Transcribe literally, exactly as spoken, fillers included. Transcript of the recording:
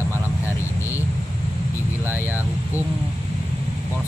Malam hari ini di wilayah hukum.